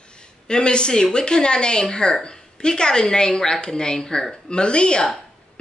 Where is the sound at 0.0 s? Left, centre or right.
Left.